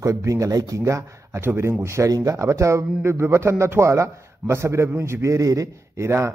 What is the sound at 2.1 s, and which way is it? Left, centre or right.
Speech, right.